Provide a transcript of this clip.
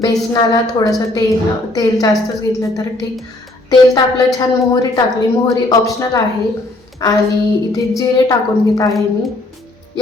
बेसनाला थोडंसं तेल जास्तच घेतलं तर ठीक. तेल तापलं छान, मोहरी टाकली. मोहरी ऑप्शनल आहे. आणि इथे जिरे टाकून घेत आहे मी.